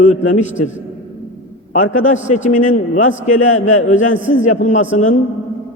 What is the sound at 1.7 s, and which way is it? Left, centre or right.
A man's voice, left.